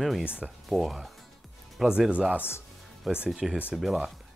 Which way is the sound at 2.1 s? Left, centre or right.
Right.